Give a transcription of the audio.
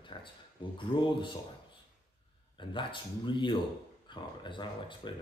Habitats will grow the soils. And that's real carbon, as I'll explain.